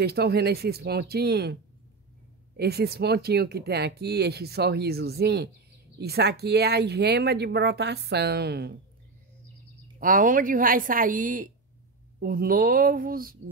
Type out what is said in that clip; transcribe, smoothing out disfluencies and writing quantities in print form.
Vocês estão vendo esses pontinhos? Esses pontinhos que tem aqui, esse sorrisozinho. Isso aqui é a gema de brotação. Aonde vai sair os novos.